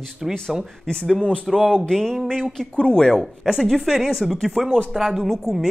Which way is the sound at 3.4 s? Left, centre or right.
Centre.